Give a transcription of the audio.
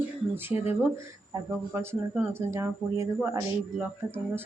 মুছিয়ে দেবো। তারপর গোপাল সোনাকে নতুন জামা পরিয়ে দেবো। আর এই ব্লগটা তোমরা।